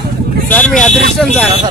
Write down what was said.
Sir మీ అదృష్టం sir.